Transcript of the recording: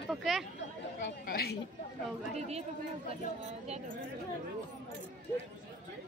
पके। दीदी।